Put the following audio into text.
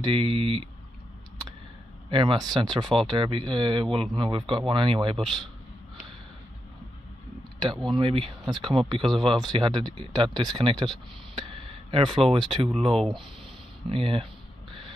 The airmass sensor fault there. Well, no, we've got one anyway, but that one maybe has come up because I've obviously had that disconnected. Airflow is too low. Yeah.